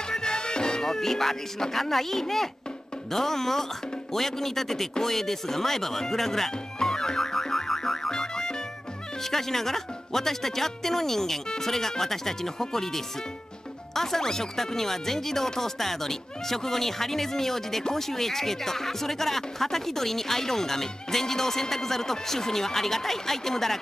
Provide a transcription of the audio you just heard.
このビバリスのカンナいいね。どうもお役に立てて光栄ですが、前歯はグラグラ。しかしながら私たちあっての人間、それが私たちの誇りです。朝の食卓には全自動トースター鳥、食後にハリネズミ王子で公衆エチケット、それからはたき鳥にアイロンガメ、全自動洗濯ざると主婦にはありがたいアイテムだらけ。